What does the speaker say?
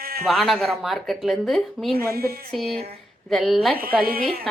வானகரம் மார்க்கெட்லேருந்து மீன் வந்துடுச்சு. இதெல்லாம் இப்போ கழுவி.